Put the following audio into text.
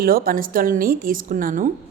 పనసతొనని తీసుకున్నాను.